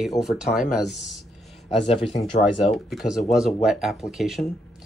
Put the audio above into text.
Over time as everything dries out, because it was a wet application.